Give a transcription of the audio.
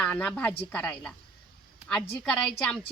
आणा भाजी करायला. आजी करायची आमची.